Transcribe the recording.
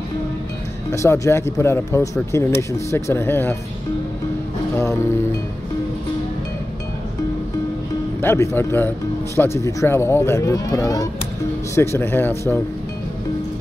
I saw Jackie put out a post for Kino Nation 6.5. That'd be fun. Sluts If You Travel, all that group put on a 6.5. So.